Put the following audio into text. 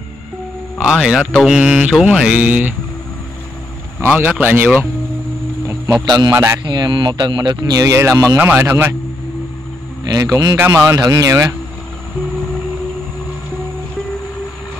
Đó thì nó tuôn xuống thì nó rất là nhiều luôn. Một tuần mà đạt, một tuần mà được nhiều vậy là mừng lắm rồi Thuận ơi. Thì cũng cảm ơn Thuận nhiều nha.